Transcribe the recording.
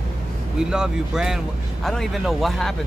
We love you, Brand. I don't even know what happened.